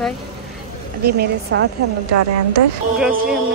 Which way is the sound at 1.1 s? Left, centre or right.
Right.